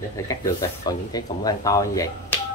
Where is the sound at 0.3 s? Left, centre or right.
Centre.